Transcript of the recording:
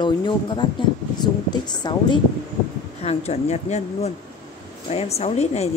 Nồi nhôm các bác nhé, dung tích 6 lít, hàng chuẩn Nhật nhân luôn. Và em 6 lít này.